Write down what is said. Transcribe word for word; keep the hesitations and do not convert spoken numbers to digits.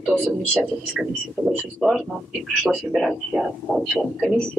То совмещать это с комиссией было очень сложно, и пришлось выбирать. Я стала членом комиссии.